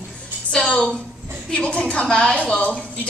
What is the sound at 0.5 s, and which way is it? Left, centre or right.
A woman's voice, left.